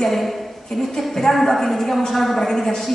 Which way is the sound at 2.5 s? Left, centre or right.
Centre.